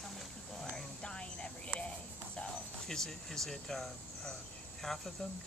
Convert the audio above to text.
So many people are dying every day. So Is it half of them?